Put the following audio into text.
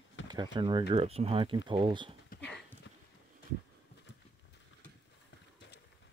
Catherine rigged her up some hiking poles.